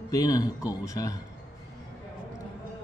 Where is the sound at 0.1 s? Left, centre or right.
Centre.